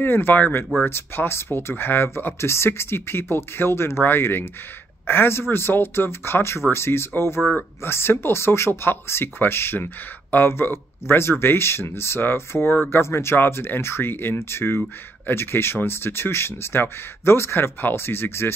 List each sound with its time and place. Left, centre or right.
0.0 s speech: left